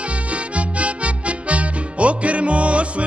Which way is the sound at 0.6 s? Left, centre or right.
Right.